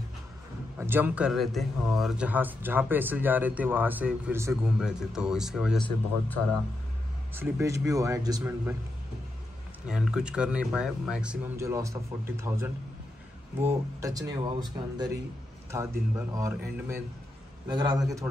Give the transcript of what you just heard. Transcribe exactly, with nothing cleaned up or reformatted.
Jump कर रहे थे और जहाँ जहाँ पे एस एल जा रहे थे वहाँ से फिर से घूम रहे थे, तो इसके वजह से बहुत सारा स्लिपेज भी हुआ है एडजस्टमेंट में एंड कुछ कर नहीं पाए। मैक्सिमम जो लॉस था फोर्टी थाउजेंड वो टच नहीं हुआ, उसके अंदर ही था दिन भर। और एंड में लग रहा था कि थोड़ा।